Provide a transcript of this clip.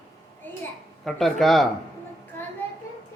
கரெக்டாக இருக்கா?